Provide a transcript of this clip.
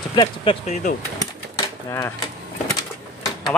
Jeblek-jeblek seperti itu. Nah,